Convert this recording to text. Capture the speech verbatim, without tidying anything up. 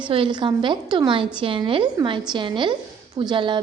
Welcome back to my channel my channel Puja.